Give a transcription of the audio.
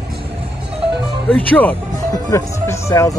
Hey, Chuck. This sounds